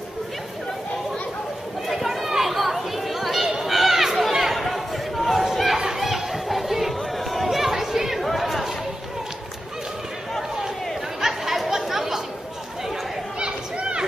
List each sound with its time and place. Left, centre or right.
1.9 s chatter: centre
8.2 s chatter: centre
11.1 s chatter: centre
13.4 s chatter: right